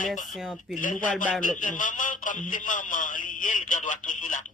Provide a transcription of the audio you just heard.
Mèsi anpil. Nou pral bay lòt moun. Manman, kòm se manman li ye, li gen dwa toujou la pou.